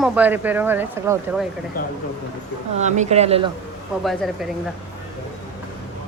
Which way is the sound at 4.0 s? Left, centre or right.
Centre.